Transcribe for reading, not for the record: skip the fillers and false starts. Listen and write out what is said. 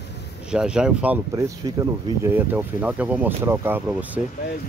Já já eu falo o preço, fica no vídeo aí até o final que eu vou mostrar o carro pra você.